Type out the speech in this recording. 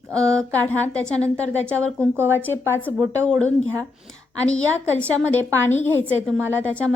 काढा. त्याच्यानंतर त्याच्यावर कुंकवाचे 5 बोटं ओढून घ्या आणि या कलशामध्ये पाणी घ्यायचं आहे तुम्हाला. त्याच्यामध्ये.